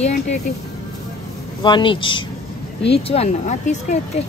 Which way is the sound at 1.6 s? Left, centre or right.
Centre.